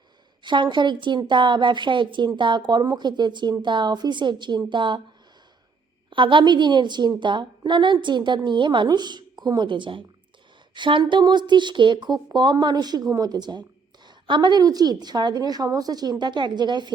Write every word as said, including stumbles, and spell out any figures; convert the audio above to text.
সাংসারিক চিন্তা, ব্যবসায়িক চিন্তা, কর্মক্ষেত্রের চিন্তা, অফিসের চিন্তা, আগামী দিনের চিন্তা, নানান চিন্তা নিয়ে মানুষ ঘুমোতে যায়। শান্ত মস্তিষ্কে খুব কম মানুষই ঘুমোতে যায়। আমাদের উচিত সারাদিনের সমস্ত চিন্তাকে এক জায়গায়।